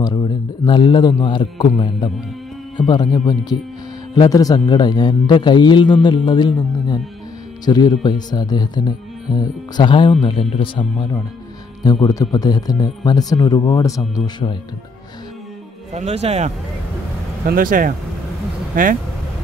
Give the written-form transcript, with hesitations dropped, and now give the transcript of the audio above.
മറുപടി ഉണ്ട്, നല്ലതൊന്നും ആർക്കും വേണ്ട മോനെ. ഞാൻ പറഞ്ഞപ്പോൾ എനിക്ക് വല്ലാത്തൊരു സങ്കടമായി. ഞാൻ എന്റെ കയ്യിൽ നിന്നുള്ളതിൽ നിന്ന് ഞാൻ ചെറിയൊരു പൈസ അദ്ദേഹത്തിന് സഹായമൊന്നുമല്ല, എന്റെ ഒരു സമ്മാനമാണ് ഞാൻ കൊടുത്തപ്പോൾ അദ്ദേഹത്തിന് മനസ്സിന് ഒരുപാട് സന്തോഷമായിട്ടുണ്ട്. സന്തോഷായ? സന്തോഷായ? ഏ?